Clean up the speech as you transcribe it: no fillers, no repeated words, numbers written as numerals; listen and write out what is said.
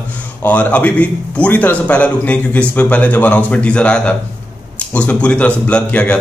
और अभी भी पूरी तरह से पहला लुक नहीं, क्योंकि इससे पहले जब अनाउंसमेंट टीजर आया था उसमें पूरी तरह से ब्लर किया गया।